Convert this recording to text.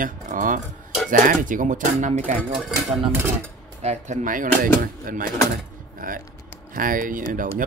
Đó. Giá thì chỉ có 150 cành thôi, 150 cành. Đây, thân máy của nó đây con này, thân máy của nó đây. Đấy. Hai đầu nhấp.